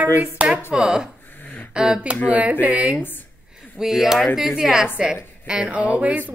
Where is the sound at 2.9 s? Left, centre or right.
Left.